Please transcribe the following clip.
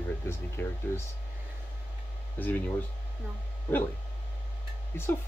Favorite Disney characters. Has he been yours? No. Really? He's so